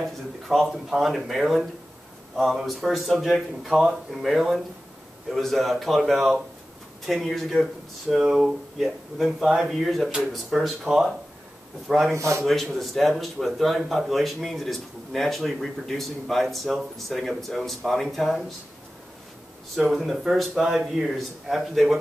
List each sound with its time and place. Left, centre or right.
0.0 s speech: centre
8.2 s speech: centre
8.7 s speech: centre
12.1 s a man's voice: right
12.7 s speech: centre
19.7 s speech: centre